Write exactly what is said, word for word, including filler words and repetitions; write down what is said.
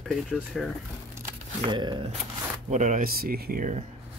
Pages here. Yeah. What did I see here?